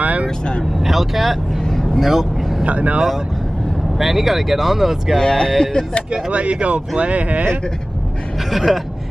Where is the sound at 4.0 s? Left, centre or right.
Centre.